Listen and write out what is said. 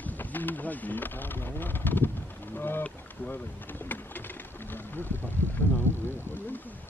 Parfois, c'est parce que le chemin ouvert.